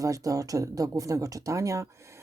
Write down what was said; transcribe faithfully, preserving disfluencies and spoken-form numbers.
Do, do głównego czytania.